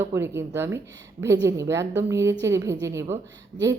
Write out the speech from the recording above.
করে কিন্তু আমি ভেজে নিব, একদম নেড়ে চেড়ে ভেজে নিব। যেহেতু।